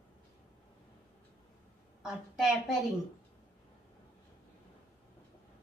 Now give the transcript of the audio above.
Or tapering.